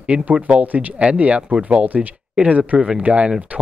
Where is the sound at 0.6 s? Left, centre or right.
Right.